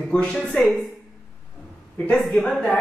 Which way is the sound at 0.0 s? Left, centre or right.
Centre.